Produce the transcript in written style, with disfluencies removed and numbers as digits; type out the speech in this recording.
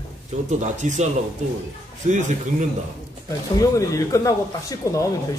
저것도 나 디스하려고 또 슬슬 긁는다. 아니, 청룡은 이제 일 끝나고 딱 씻고 나오면.